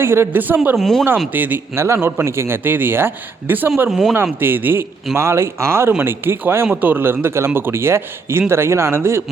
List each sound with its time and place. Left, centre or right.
0.0 s a man's voice: right
0.8 s speech: centre
1.3 s a man's voice: right
3.8 s speech: centre
4.1 s a man's voice: right